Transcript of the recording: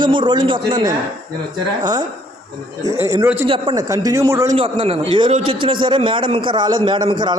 3 రోజుల నుంచి వస్తున్నాను నేను. నేను వచ్చారా? ఆ? ఎన్ని రోజులు వచ్చింది చెప్పండి. కంటిన్యూ 3 రోజుల నుంచి వస్తున్నాను నేను. ఏ రోజు వచ్చినా సరే మేడం ఇంకా రాలేదు, మేడం ఇంకా రాలేదు.